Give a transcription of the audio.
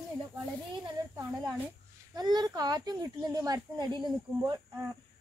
വളരെ നല്ലൊരു തണലാണ്, നല്ലൊരു കാറ്റും കിട്ടുന്നുണ്ട് മരത്തിനടിയിൽ നിൽക്കുമ്പോൾ.